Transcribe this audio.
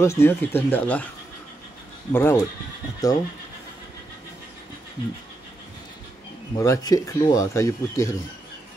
Seterusnya kita hendaklah meraut atau meracik keluar kayu putih ni.